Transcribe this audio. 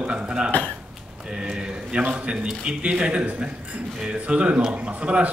館から、山口県に行っていただいてですね、それぞれの、素晴らしい。